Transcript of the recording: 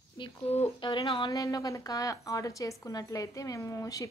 మీకు ఎవరైనా ఆన్లైన్లో కనుక ఆర్డర్ చేసుకున్నట్లయితే మేము షిప్పింగ్.